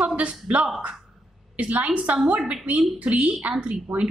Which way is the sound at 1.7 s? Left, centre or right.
Right.